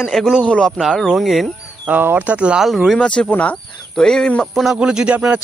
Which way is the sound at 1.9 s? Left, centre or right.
Right.